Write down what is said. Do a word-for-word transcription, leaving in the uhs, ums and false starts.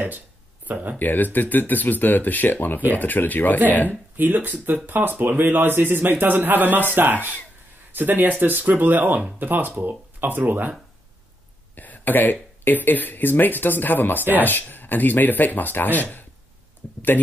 Fur. Yeah, this this, this was the, the shit one of the, Yeah. of the trilogy, right? But then yeah. he looks at the passport and realises his mate doesn't have a mustache. So then he has to scribble it on the passport after all that. Okay, if, if his mate doesn't have a mustache and he's made a fake mustache, Yeah. then